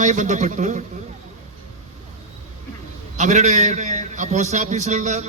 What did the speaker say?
ബന്ധപ്പെട്ട് അവരുടെ ആ പോസ്റ്റ് ഓഫീസിലുള്ള.